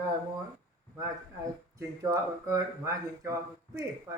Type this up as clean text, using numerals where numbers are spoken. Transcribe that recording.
Mơ̆, mă jing čô ƀu kơ, mă jing čô ƀu pih.